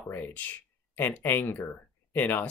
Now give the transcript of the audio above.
Outrage and anger in us.